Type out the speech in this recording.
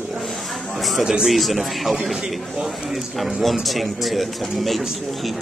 For the reason of helping people and wanting to make people.